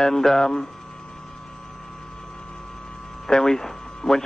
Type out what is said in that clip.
And then when